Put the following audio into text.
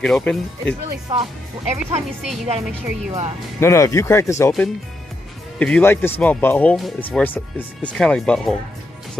It open. It's really soft. Every time you see it, you got to make sure you. No, no. If you crack this open, if you like the smell butthole, it's worse. It's kind of like butthole.